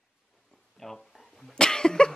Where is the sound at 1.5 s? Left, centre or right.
Centre.